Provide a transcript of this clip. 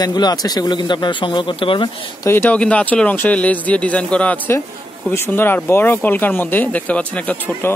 ডিজাইনগুলো আছে সেগুলো কিন্তু আপনারা সংগ্রহ করতে পারবেন। তো এটাও কিন্তু আঁচলের অংশে লেস দিয়ে ডিজাইন করা আছে, খুবই সুন্দর। আর বড় কলকার মধ্যে দেখতে পাচ্ছেন একটা ছোট।